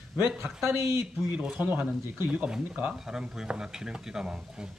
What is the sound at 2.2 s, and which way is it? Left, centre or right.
Speech, right.